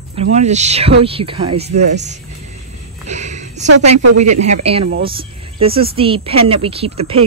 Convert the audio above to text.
But I wanted to show you guys this. So thankful we didn't have animals. This is the pen that we keep the